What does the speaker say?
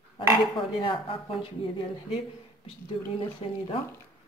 غنضيفو عليها عفوا شوية ديال الحليب باش تذوب لينا السنيده.